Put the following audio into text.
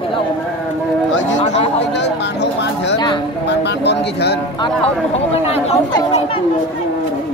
ហើយយើងហូបតិចទៅបានហូបបានច្រើនបានបុណ្យគេច្រើន អត់ហូបហូបណាហូប។